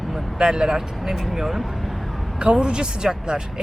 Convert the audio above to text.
mı derler artık, ne bilmiyorum. Kavurucu sıcaklar.